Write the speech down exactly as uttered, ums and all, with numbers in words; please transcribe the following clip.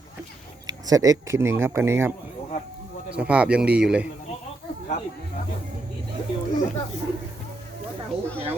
แซด เอ็กซ์ ขีดหนึ่งครับคันนี้ครับ สภาพยังดีอยู่เลย